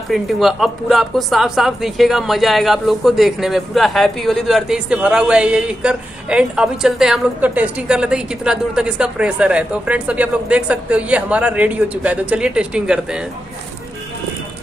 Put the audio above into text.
Printing हुआ। अब पूरा आपको साफ साफ दिखेगा, मजा आएगा आप लोग को देखने में। पूरा हैप्पी होली 2023 से भरा हुआ है ये लिखकर। एंड अभी चलते हैं हम लोग तो टेस्टिंग कर लेते हैं कि कितना दूर तक इसका प्रेशर है। तो फ्रेंड्स अभी आप लोग देख सकते हो ये हमारा रेडी हो चुका है। तो चलिए टेस्टिंग करते हैं।